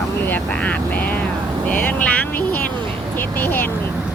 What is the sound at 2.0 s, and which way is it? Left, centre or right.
Vehicle, left.